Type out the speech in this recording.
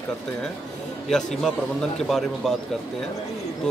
करते हैं या सीमा प्रबंधन के बारे में बात करते हैं तो।